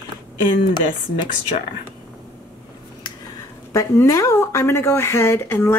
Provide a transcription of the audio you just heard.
in this mixture. But now I'm going to go ahead and let